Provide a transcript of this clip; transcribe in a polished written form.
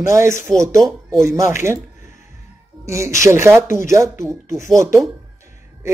Es foto o imagen, y shelja tuya, tu foto.